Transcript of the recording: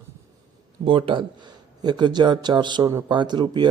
બોટાદ 1405 રૂપિયા.